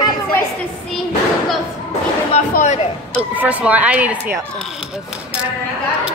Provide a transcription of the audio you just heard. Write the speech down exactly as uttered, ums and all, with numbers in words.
Have a race to see who goes even more farther. First of all, I need to see how.